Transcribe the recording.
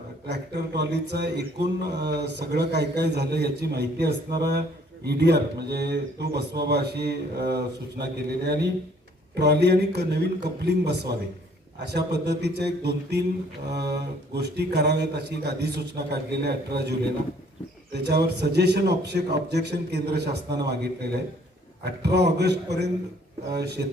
Tractor ट्रॉलीचा एकूण सगळं काय काय झालं याची माहिती असणारा EDR म्हणजे तो बसवावा अशी सूचना केलेली आहे आणि ट्रॉली आणि नवीन कपलिंग बसवावे अशा पद्धतीच्या एक दोन तीन गोष्टी कराव्यात अशी एक अधिसूचना काढलेली आहे 18 जुलैला. त्याच्यावर सजेशन ऑब्जेक्शन केंद्र शासनानं मागितलेलं आहे. 18 ऑगस्टपर्यंत.